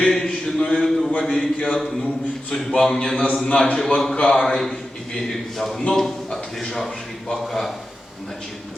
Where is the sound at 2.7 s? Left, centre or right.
Centre; by 4.4 s left.